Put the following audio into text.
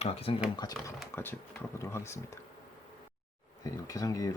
아, 계산기 한번 같이 풀어보도록 하겠습니다. 네, 이거 계산기로.